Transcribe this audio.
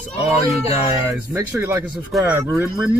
All you guys. Make sure you like and subscribe. Remember.